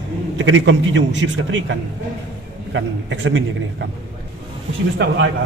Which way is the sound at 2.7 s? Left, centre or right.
Right.